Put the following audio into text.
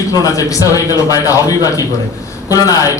শিখলো না যে ভিসা হয়ে গেল বা এটা হবেই বা কি করে, বললো না।